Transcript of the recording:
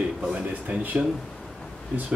But when there's tension, it's